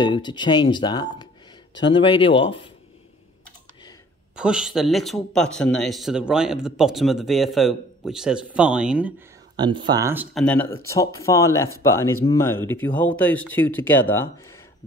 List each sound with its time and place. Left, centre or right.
0.0 s speech: centre
4.4 s speech: centre
9.6 s speech: centre
10.3 s speech: centre